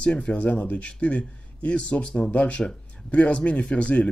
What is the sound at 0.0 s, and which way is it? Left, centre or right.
A man's voice, left.